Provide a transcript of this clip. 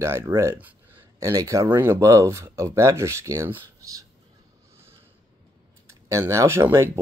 Dyed red, and a covering above of badger skins. And thou shalt make